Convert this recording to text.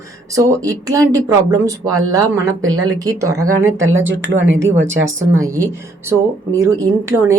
So ఇట్లాంటి problems వల్ల మన పిల్లలకి త్వరగానే తెల్ల జుట్లు అనేది వచ్చేస్తున్నాయి. సో మీరు ఇంట్లోనే